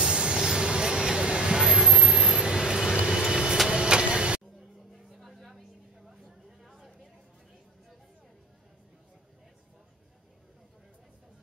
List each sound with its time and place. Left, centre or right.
0.0 s train: right
0.4 s vehicle: centre
3.7 s printer: right
4.6 s a sound: centre